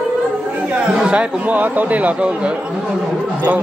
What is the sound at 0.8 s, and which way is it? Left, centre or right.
Speech, centre.